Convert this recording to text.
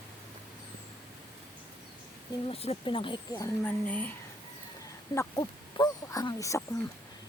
Hindi mo sila pinakikuan man eh. Naku po, ang isa kong.